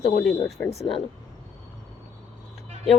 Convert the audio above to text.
ತೊಗೊಂಡಿನಿ ನೋಡಿ ಫ್ರೆಂಡ್ಸ್ ನಾನು.